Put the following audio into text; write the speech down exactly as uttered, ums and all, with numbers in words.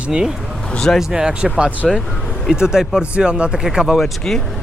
Rzeźnia, jak się patrzy. I tutaj porcjują na takie kawałeczki.